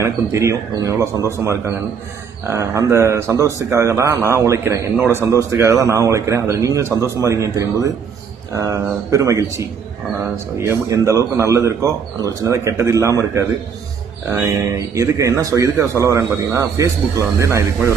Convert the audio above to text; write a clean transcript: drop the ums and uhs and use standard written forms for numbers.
எனக்கும் தெரியும் இவங்க எவ்வளோ சந்தோஷமாக இருக்காங்கன்னு. அந்த சந்தோஷத்துக்காக தான் நான் உழைக்கிறேன், என்னோட சந்தோஷத்துக்காக தான் நான் உழைக்கிறேன். அதில் நீங்களும் சந்தோஷமாக இருக்கீங்கன்னு தெரியும்போது பெருமகிழ்ச்சி. எந்த அளவுக்கு நல்லது இருக்கோ அங்கே ஒரு சின்னதாக கெட்டது இல்லாமல் இருக்காது. எதுக்கு சொல்ல வரேன்னு பார்த்தீங்கன்னா, ஃபேஸ்புக்கில் வந்து நான் இதுக்கு முன்னாடி ஒரு